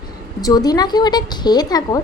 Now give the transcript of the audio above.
যদি না কেউ এটা খেয়ে থাকো।